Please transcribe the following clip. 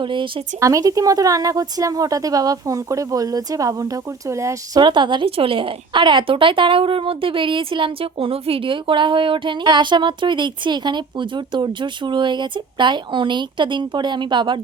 চলে এসেছি। আমি রীতিমতো রান্না করছিলাম, হঠাৎই বাবা ফোন করে বললো যে বামুন ঠাকুর চলে আসছে, তোরা তাড়াতাড়ি চলে আয়। আর এতটাই তাড়াহুড়োর মধ্যে বেরিয়েছিলাম যে কোনো ভিডিওই করা হয়ে ওঠেনি। আর আসা মাত্রই দেখছি এখানে পুজোর তোড়জোড় শুরু হয়ে গেছে। প্রায় অনেকটা দিন পরে আমি বাবার